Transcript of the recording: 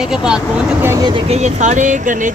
के पास पहुंच चुके हैं। ये देखें, ये सारे गन्ने।